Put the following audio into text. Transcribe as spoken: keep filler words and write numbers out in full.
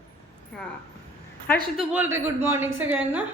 हां हर्षी, तू बोल रे good morning सगळ्यांना.